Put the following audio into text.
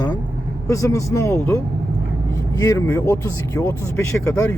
Hızımız ne oldu? 20, 32, 35'e kadar.